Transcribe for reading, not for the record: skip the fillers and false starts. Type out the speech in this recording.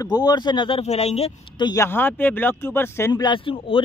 गौर से नज़र फैलाएंगे तो यहाँ पे ब्लॉक के ऊपर सैंड ब्लास्टिंग और।